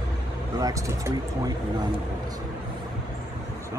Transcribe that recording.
Relax to 3.9 volts. So.